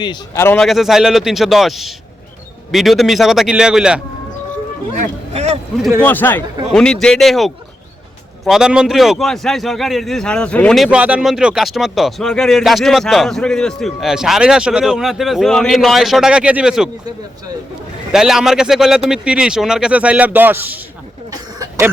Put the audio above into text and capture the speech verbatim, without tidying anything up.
আর ওনার কাছে চাইলে হলো তিনশো দশ। ভিডিওতে মিশা কথা কি লেয়া কইলা? উনি তো কসাই। উনি যেটাই হোক, প্রধানমন্ত্রী হোক, কসাই সরকার এর দিয়ে সাড়ে সাতশো। উনি প্রধানমন্ত্রী হোক, কাস্টমার তো সরকার এর দিয়ে কাস্টমার তো সাড়ে সাতশো টাকা দিয়ে বেচতে হইব। হ্যাঁ, সাড়ে সাতশো না তো, ওনার থেকে বেচতে উনি নয়শো টাকা কেজি বেচুক। তাইলে আমার কাছে কইলা তুমি তিরিশ, ওনার কাছে চাইলাম দশ।